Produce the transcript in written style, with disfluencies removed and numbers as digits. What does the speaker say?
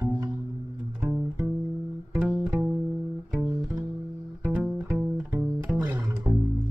(no speech)